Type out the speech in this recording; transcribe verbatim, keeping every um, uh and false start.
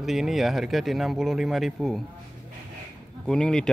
Seperti ini ya, harga di enam puluh lima ribu. Kuning lidah.